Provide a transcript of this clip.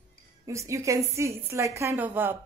You can see it's like kind of a